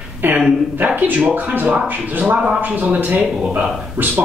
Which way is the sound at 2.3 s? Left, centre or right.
Right.